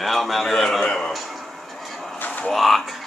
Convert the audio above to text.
Now I'm out of You're out of ammo. ammo. Fuck.